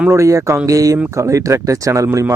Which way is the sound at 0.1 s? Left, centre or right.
Right.